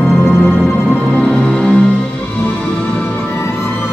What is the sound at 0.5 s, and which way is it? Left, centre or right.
Music, centre.